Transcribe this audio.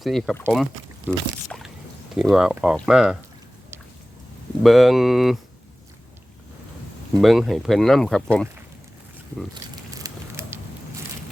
ซี่ครับผม ที่ว่าออกมา เบิง เบิงให้เพิ่นนำครับผม